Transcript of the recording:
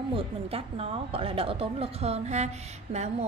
Mượt, mình cắt nó gọi là đỡ tốn lực hơn ha. Mà.